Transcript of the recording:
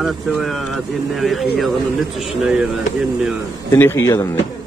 Tinni ixeyyaḍen-nni, tecna-ya, tinni. Tinni ixeyyaḍen-nni.